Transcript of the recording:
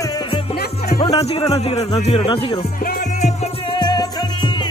ओ dancing करो, dancing करो, dancing करो, डांसिंग करो।